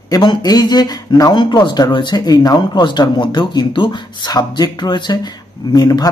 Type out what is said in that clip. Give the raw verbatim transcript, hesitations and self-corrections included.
এবং এই যে নাউন ক্লজটা রয়েছে, এই নাউন ক্লজটার মধ্যেও কিন্তু সাবজেক্ট রয়েছে, মেন ভার্ব।